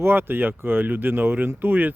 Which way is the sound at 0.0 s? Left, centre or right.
Right.